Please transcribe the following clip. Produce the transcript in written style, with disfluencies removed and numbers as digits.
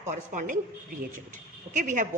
Corresponding reagent. Okay, we have